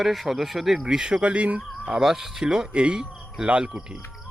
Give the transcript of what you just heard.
সদস্যদের গ্রীষ্মকালীন আবাস ছিল এই লালকুঠি।